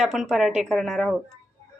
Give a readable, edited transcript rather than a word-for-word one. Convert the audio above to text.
आपण पराठे करणार आहोत.